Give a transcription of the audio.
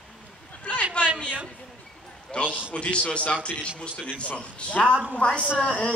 Bleib bei mir. Doch Odysseus sagte, ich musste hinfort. Ja, du weißt,